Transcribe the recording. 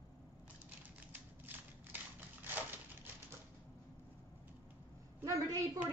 Number to 849.